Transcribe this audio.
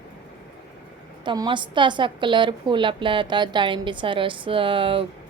तर मस्त असा कलरफुल आपला आता डाळिंबीचा रस.